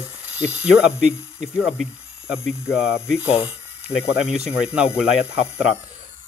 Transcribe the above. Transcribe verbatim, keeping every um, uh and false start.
If you're a big, if you're a big, a big uh, vehicle like what I'm using right now, Goliath half track.